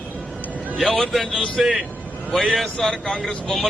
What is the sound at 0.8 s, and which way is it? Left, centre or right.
A man's voice, centre.